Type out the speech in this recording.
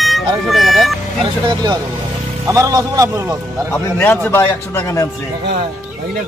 250 টাকা দেন, 250 টাকা দিলে হয়ে যাবো। আমারও লস হবে না, আপনারও লস হবে না। আপনি নেনছে ভাই, 100 টাকা নেনছে।